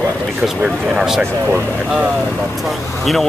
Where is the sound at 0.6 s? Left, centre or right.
Centre.